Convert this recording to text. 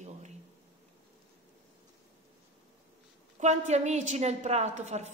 Quanti amici nel prato.